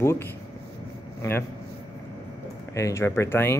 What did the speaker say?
Né? Aí a gente vai apertar.